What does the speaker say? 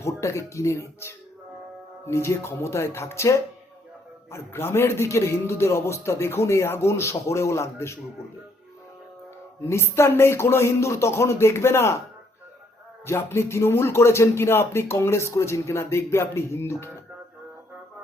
ভোটটাকে কিনে নিচ্ছে, নিজে ক্ষমতায় থাকছে। আর গ্রামের দিকের হিন্দুদের অবস্থা দেখুন, এই আগুন শহরেও লাগতে শুরু করবে। নিস্তার নেই কোনো হিন্দুর, তখন দেখবে না যে আপনি তৃণমূল করেছেন কিনা, আপনি কংগ্রেস করেছেন কিনা, দেখবে আপনি হিন্দু কিনা।